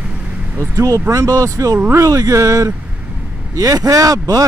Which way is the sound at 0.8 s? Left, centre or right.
Right.